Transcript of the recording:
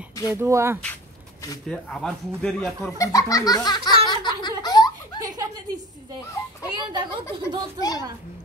যে দুয়া। এইতে আবার ফুদের ইয়া তোর ফু দিতে হয় ওরা। এখানে দিচ্ছি যে, এখানে দেখো, ধরতেছে না।